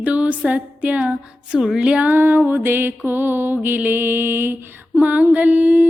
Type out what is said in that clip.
ಸತ್ಯ ಸುಳ್ಯಾವುದೇ ಕೋಗಿಲೆ ಮಾಂಗಲ್ಯ.